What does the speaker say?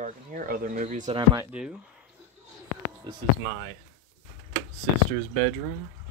Dark in here, other movies that I might do. This is my sister's bedroom.